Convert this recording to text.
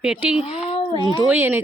পেটি দই এনে।